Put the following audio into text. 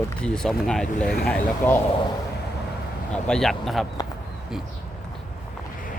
รถที่ซ่อมง่ายดูแลง่าย แล้วก็ ประหยัดนะครับ